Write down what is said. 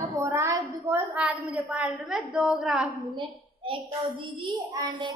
हो रहा है because आज मुझे पार्लर में दो ग्राहक मिले, एक तो जीजी एंड एक।